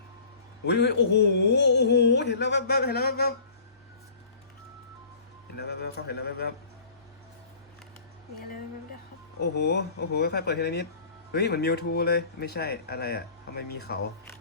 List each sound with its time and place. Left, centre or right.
0.6 s speech: left
5.5 s speech: left
9.4 s speech: left